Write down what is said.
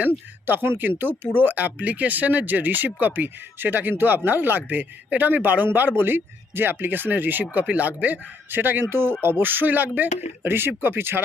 তখন কিন্তু পুরো অ্যাপ্লিকেশনের যে রিসিভ কপি সেটা কিন্তু আপনার লাগবে। এটা আমি বারংবার বলি যে অ্যাপ্লিকেশনের রিসিভ কপি লাগবে, সেটা কিন্তু অবশ্যই লাগবে। রিসিভ কপি ছাড়া।